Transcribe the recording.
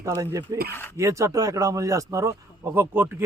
అని చెప్పి ఏ చట్టం ఎక్కడ అమలు చేస్తున్నారో ఒక్కొక్క కోర్టుకి.